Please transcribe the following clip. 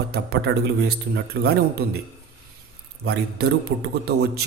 తప్పటడుగులు వేస్తున్నట్లుగానే ఉంటుంది. వారిద్దరూ పుట్టుకతో వచ్చే.